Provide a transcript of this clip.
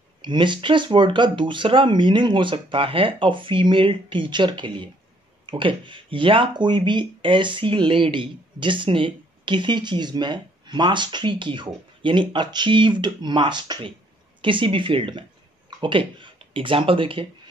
Mistress word का दूसरा meaning हो सकता है a female teacher के लिए, ओके, या कोई भी ऐसी लेडी जिसने किसी चीज़ में मास्टरी की हो, यानी अचीव्ड मास्टरी किसी भी फील्ड में। ओके, एग्जाम्पल देखिए।